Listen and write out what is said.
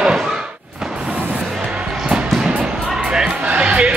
Okay.